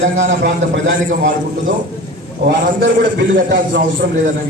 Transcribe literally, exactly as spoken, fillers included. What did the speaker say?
తెలంగాణ ప్రాంత ప్రజానీకం వాడుకుంటుందో వారందరూ కూడా బిల్లు కట్టాల్సిన అవసరం లేదన్న.